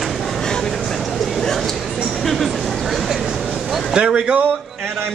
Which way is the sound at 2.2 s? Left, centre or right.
Centre.